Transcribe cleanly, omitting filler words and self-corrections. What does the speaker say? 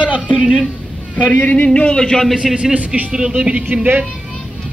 Aktörünün kariyerinin ne olacağı meselesine sıkıştırıldığı bir iklimde.